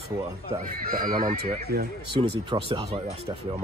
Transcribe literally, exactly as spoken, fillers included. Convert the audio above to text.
Thought I better, better run onto it. Yeah. As soon as he crossed it, I was like, that's definitely on.